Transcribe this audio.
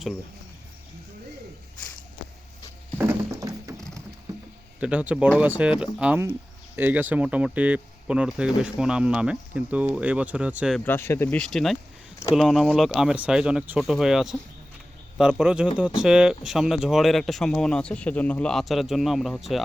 চলবে। তো এটা হচ্ছে বড় গাছের আম। এই গাছে মোটামুটি 15 থেকে 20 মণ আম নামে, কিন্তু এই বছরে হচ্ছে রাজশাহীতে বৃষ্টি নাই, তুলনামূলক আমের সাইজ অনেক ছোট হয়ে আছে। তারপরেও যেহেতু হচ্ছে সামনে ঝড়ের একটা সম্ভাবনা আছে, সেজন্য হলো আচারের জন্য আমরা হচ্ছে।